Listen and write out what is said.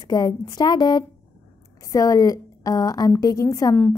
Get started. So I'm taking some